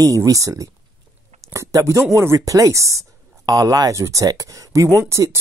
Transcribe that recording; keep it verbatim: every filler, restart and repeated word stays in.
Recently, that we don't want to replace our lives with tech. We want it.